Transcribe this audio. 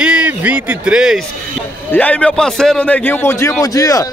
2023. E aí, meu parceiro Neguinho, bom dia, bom dia.